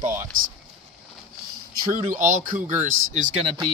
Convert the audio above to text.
Box. True to all Cougars is going to be